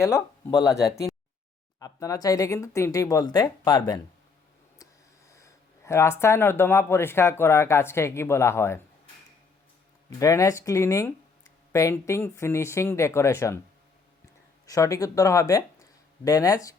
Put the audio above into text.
বলা যায়। তিন, আপনারা চাইলে কিন্তু তিনটেই বলতে পারবেন। রাস্তায় নর্দমা পরিষ্কার করার কাজকে কি বলা হয়? Drainage cleaning, painting, finishing, decoration. সঠিক উত্তর হবে ড্রেনেজ।